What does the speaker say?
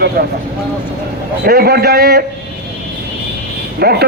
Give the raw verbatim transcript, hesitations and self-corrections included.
এই পর্যায়ে বক্তব্য।